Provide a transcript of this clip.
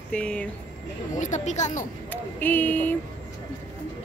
Me está picando. Y.